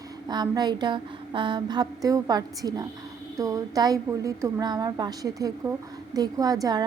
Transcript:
আমরা এটা ভাবতেও পারছি না। তো তাই বলি তোমরা আমার পাশে থেকো, দেখো। আর যারা।